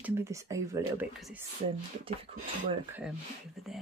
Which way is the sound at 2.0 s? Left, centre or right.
Centre.